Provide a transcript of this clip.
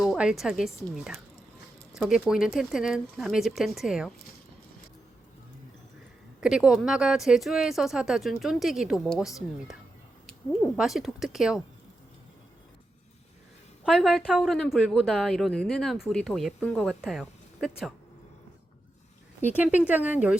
알차게 했습니다. 저게 보이는 텐트는 남의 집 텐트예요. 그리고 엄마가 제주에서 사다 준 쫀디기도 먹었습니다. 오, 맛이 독특해요. 활활 타오르는 불보다 이런 은은한 불이 더 예쁜 것 같아요. 그쵸? 이 캠핑장은